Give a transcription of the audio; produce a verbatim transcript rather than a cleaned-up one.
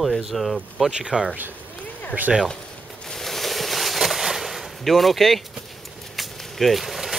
Is a bunch of cars for sale. Doing okay? Good.